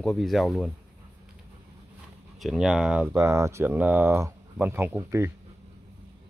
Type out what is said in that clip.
Có video luôn. Chuyển nhà và chuyển văn phòng công ty.